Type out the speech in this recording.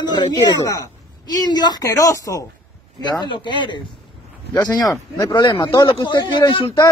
Retírese. Indio asqueroso. ¿Ya? Fíjate lo que eres. Ya, señor, no hay problema. Todo lo que usted quiera insultar.